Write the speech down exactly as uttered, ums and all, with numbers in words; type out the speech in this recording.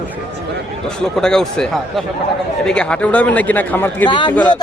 দশ লক্ষ টাকা উঠছে। হ্যাঁ, দশ লক্ষ টাকা। এটা কি হাটে উঠাবেন নাকি না খামার থেকে বিক্রি করা?